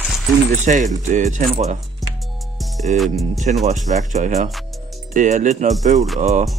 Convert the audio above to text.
Universalt tændrørsværktøj her. Det er lidt noget bøvl at